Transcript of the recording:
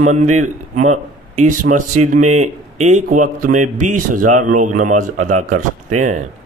इस मस्जिद में एक वक्त में 20,000 लोग नमाज अदा कर सकते हैं।